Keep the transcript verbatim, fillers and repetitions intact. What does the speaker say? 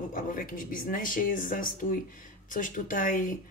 Albo w jakimś biznesie jest zastój, coś tutaj.